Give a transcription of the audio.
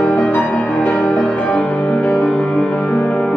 (no speech)